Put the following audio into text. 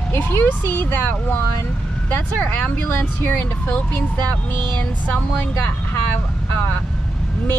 If you see that one, that's our ambulance here in the Philippines. That means someone got have a